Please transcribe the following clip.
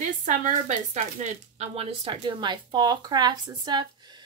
It is summer, but it's starting to, I want to start doing my fall crafts and stuff.